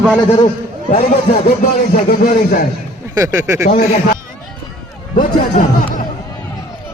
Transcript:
Manager, very good sir, good morning sir, good morning sir. Good chance sir.